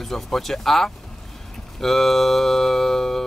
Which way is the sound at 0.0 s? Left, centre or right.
Centre.